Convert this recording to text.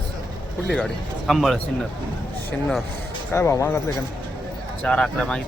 कुठली गाडी? खांबळ, सिन्नर. सिन्नर. काय भाव मागातले का नाही? 4.11 मागितले.